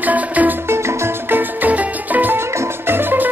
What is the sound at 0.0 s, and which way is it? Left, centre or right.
Music, right.